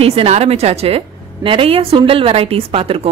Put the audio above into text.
Season ஆரம்பிச்சாச்சு. நிறைய சுண்டல் varieties பார்த்துருக்கோம்.